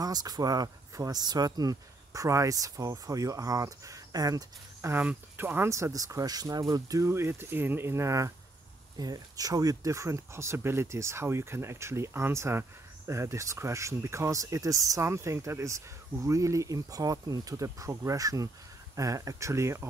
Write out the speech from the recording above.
Ask for a certain price for your art? And to answer this question, I will do it in a show you different possibilities how you can actually answer this question, because it is something that is really important to the progression actually.